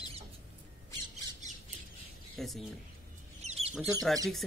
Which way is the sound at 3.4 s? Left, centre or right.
Right.